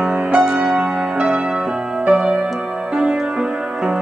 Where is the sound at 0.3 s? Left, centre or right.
Centre.